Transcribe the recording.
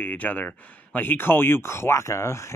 Each other. Like, he call you Quokka.